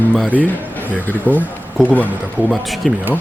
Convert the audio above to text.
김말이, 예, 그리고 고구마입니다. 고구마 튀김이요.